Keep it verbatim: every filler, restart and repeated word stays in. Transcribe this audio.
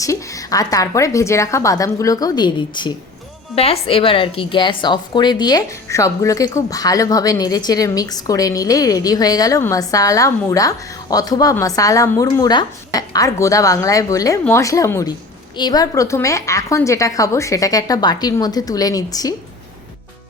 আর তারপরে ভেজে রাখা বাদামগুলোকেও দিয়ে দিচ্ছি। ব্যাস, এবার আর কি গ্যাস অফ করে দিয়ে সবগুলোকে খুব ভালোভাবে নেড়ে চেড়ে মিক্স করে নিলেই রেডি হয়ে গেল মশালা মুড়া অথবা মশালা মুড়মুড়া, আর গোদা বাংলায় বললে মশলা মুড়ি। এবার প্রথমে এখন যেটা খাবো সেটাকে একটা বাটির মধ্যে তুলে নিচ্ছি।